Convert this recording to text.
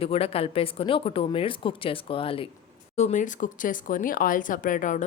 ఇది కూడా కలిపేసుకొని ఒక 2 మినిట్స్ కుక్ చేసుకోవాలి. 2 మినిట్స్ కుక్ చేసుకొని ఆయిల్ సపరేట్ అవడం.